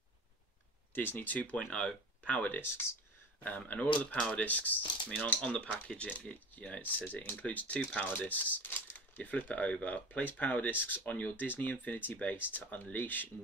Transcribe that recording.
Disney 2.0 PowerDiscs. And all of the PowerDiscs, I mean, on the package, it says it includes two PowerDiscs. You flip it over, place PowerDiscs on your Disney Infinity base to unleash